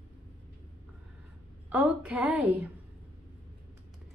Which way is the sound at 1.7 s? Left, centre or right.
Centre.